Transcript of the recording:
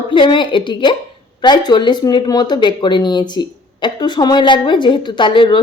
ফ্লেমে এটিকে প্রায় 40 মিনিট মতো বেক করে নিয়েছি। একটু সময় লাগবে, যেহেতু তালের রস।